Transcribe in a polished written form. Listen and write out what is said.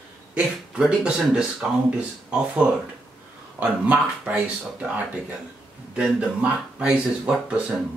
If 20% discount is offered on marked price of the article, then the marked price is what percent?